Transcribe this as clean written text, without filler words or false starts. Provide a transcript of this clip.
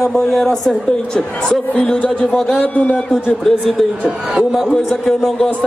Mãe era serpente, sou filho de advogado, neto de presidente. Uma coisa que eu não gosto.